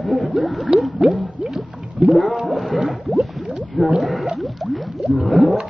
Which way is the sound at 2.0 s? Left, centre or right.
Right.